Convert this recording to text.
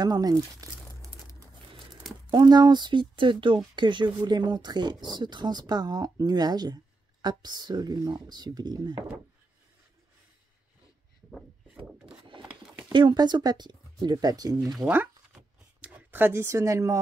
Vraiment magnifique. On a ensuite, donc, je voulais montrer ce transparent nuage, absolument sublime. Et on passe au papier. Le papier numéro 1. Traditionnellement,